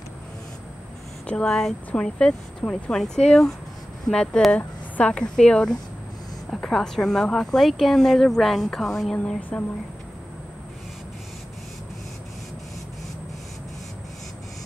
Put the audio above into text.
July 25th, 2022. I'm at the soccer field across from Mohawk Lake, and there's a wren calling in there somewhere.